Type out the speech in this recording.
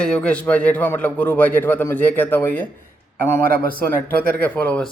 યોગેશભાઈ જેઠવા, મતલબ ગુરુભાઈ જેઠવા, તમે જે કહેતા હોઈએ. આમાં મારા 278K followers.